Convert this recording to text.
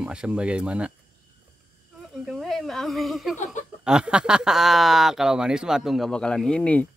Asam bagaimana? Kalau manis mah tuh nggak bakalan ini.